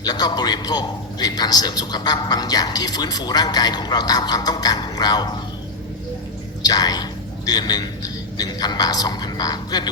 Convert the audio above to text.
แล้วก็บริโภคผลิตภัณฑ์เสริมสุขภาพบางอย่างที่ฟื้นฟูร่างกายของเราตามความต้องการของเรา จ่ายเดือนหนึ่ง1,000 บาท 2,000 บาท เพื่อดู